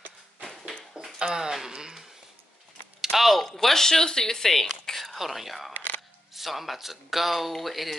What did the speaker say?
Oh, what shoes do you think? Hold on, y'all. So I'm about to go. It